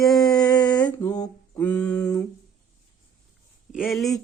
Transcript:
നോക്കുന്നു. എലി.